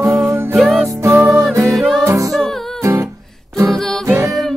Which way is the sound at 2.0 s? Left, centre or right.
Right.